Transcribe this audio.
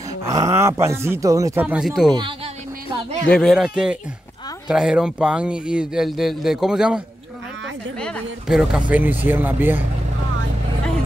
Ah, pancito, ¿dónde está el pancito? De veras que trajeron pan y del ¿cómo se llama? Pero café no hicieron las viejas.